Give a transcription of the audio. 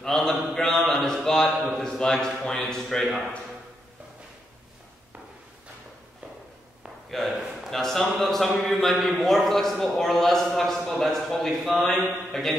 On the ground, on his butt, with his legs pointed straight up. Good. Now some of you might be more flexible or less flexible. That's totally fine. Again,